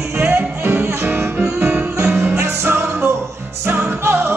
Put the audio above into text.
Yeah. É só no amor, só no amor.